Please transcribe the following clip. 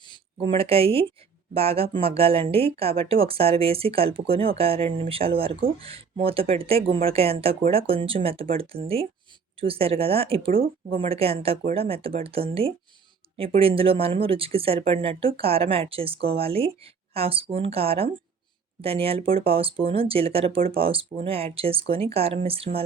గుమ్మడికాయ బాగా మగ్గాలండి. కాబట్టి ఒకసారి వేసి కలుపుకొని ఒక 2 నిమిషాల వరకు మూత పెడితే గుమ్మడికాయ అంతా కూడా కొంచెం మెత్తబడుతుంది. చూసారు కదా, ఇప్పుడు గుమ్మడికాయ అంతా కూడా మెత్తబడుతుంది. ఇప్పుడు ఇందులో మనము రుచికి సరిపడినట్టు కారం యాడ్ చేసుకోవాలి. హాఫ్ స్పూన్ కారం, ధనియాల పొడి పావు స్పూను, జీలకర్ర పొడి పావు స్పూను యాడ్ చేసుకొని కారం మిశ్రమాలు.